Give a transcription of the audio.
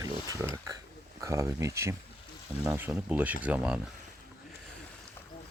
Şöyle oturarak kahvemi içeyim. Ondan sonra bulaşık zamanı.